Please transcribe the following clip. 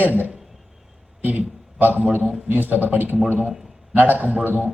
இருங்க. டிவி பார்க்கும் பொழுதும், நியூஸ் பேப்பர் படிக்கும் பொழுதும், நடக்கும் பொழுதும்.